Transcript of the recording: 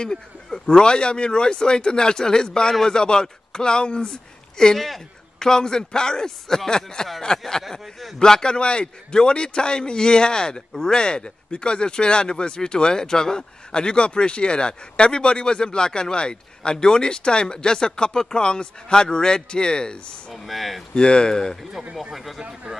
Roy, I mean Roy So International, his band was about clowns in Paris. Clowns in Paris, yeah, that's what it is. Black and white. The only time he had red, because it's Trinidad anniversary to Trevor, and you gonna appreciate that. Everybody was in black and white. And the only time just a couple clowns had red tears. Oh man. Yeah. You talking about hundreds of people, right?